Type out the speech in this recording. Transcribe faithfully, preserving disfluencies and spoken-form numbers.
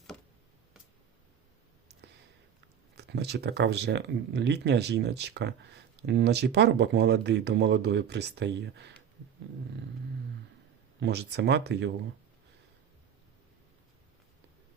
Тут, наче така вже літня жіночка, наче парубок молодий до молодої пристає. Може, це мати його?